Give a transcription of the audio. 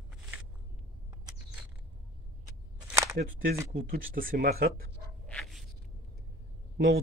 Ето тези колтучета се махат. Ново.